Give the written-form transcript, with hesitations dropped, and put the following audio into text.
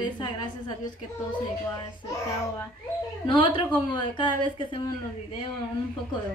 Gracias a Dios que todo se llegó a ese cabo. Nosotros como cada vez que hacemos los videos, un poco de